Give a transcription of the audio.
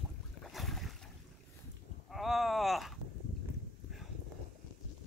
Ah.